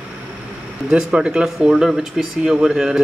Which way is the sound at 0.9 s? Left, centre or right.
Centre.